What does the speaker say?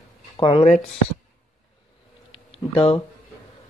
Congrats. The